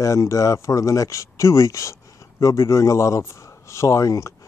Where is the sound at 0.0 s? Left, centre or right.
Left.